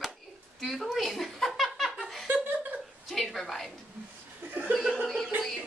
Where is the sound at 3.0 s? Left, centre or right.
Centre.